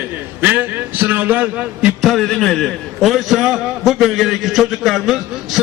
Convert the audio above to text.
Ve sınavlar iptal edilmedi. Oysa bu bölgedeki çocuklarımız